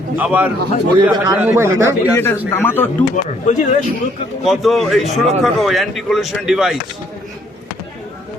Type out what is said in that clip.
আবার কত এই সুরক্ষা কবচ, anti collision device.